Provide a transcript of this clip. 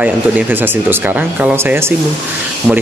Layak untuk diinvestasi untuk sekarang? Kalau saya sih melihat